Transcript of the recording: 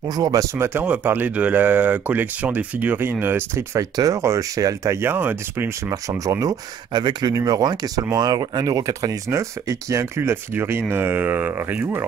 Bonjour, ce matin on va parler de la collection des figurines Street Fighter chez Altaya, disponible chez le marchand de journaux, avec le numéro 1 qui est seulement 1,99 € et qui inclut la figurine Ryu. Alors